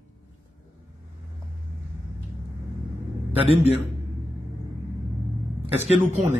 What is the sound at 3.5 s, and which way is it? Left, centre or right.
Speech, centre.